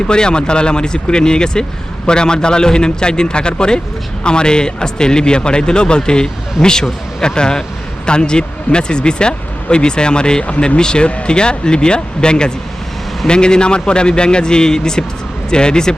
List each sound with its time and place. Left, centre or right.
0.1 s a man's voice: left